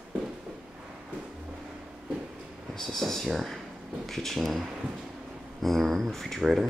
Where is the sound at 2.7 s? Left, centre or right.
Centre.